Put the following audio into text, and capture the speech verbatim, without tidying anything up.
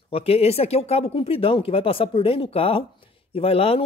Ok? Esse aqui é o cabo compridão, que vai passar por dentro do carro e vai lá no